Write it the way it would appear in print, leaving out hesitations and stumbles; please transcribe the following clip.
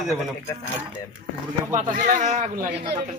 বাতাসে লাগে না, আগুন লাগে না।